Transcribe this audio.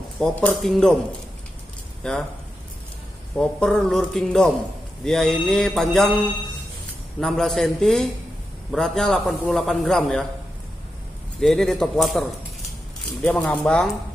Popper Kingdom ya. Popper Lure Kingdom. Dia ini panjang 16 cm, beratnya 88 gram ya. Dia ini di top water. Dia mengambang.